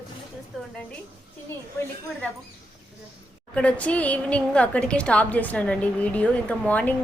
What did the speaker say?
చూస్తూ ఉండండి. చిన్ని పోయి లిక్విడ్ దాపు. అక్కడ వచ్చి ఈవినింగ్ అక్కడికి స్టాప్ చేసినానండి వీడియో. ఇంకా మార్నింగ్.